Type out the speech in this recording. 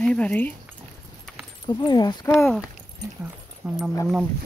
Hey, buddy. Good boy, Roscoe. There you go. Nom, nom, nom, nom.